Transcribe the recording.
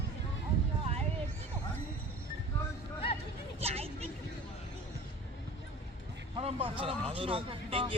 사람 봐, 사람 안으로 땡기.